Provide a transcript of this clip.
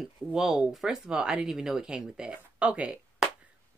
Whoa, first of all, I didn't even know it came with that. Okay.